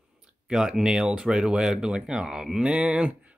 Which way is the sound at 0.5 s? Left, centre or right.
Centre.